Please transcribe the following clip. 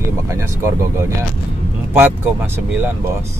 Makanya skor Google-nya 4,9 bos.